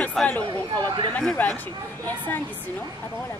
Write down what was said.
Salongo nkawagira, omanyi lwaki? Ensangi zino abawala.